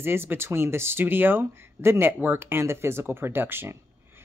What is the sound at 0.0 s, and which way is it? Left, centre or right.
Speech, right.